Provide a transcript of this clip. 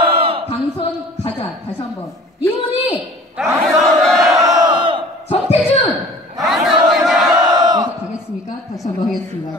당선 가자. 다시 한번. 이문희! 당선! 정태준! 당선! 그래서 가겠습니까? 다시 한번 하겠습니다.